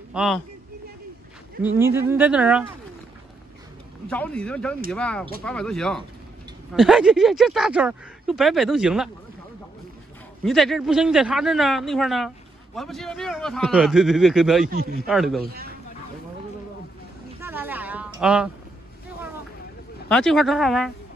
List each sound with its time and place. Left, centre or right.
0.1 s speech: centre
1.6 s speech: centre
4.1 s speech: centre
10.4 s speech: centre
14.7 s a man's voice: right
15.0 s speech: centre
15.4 s a man's voice: right
17.4 s a sound: centre
20.1 s speech: centre